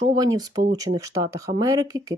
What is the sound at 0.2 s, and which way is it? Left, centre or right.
Speech, centre.